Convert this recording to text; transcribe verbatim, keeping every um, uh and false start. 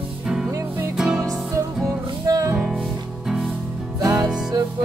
Mimpiku sempurna, tak seperti.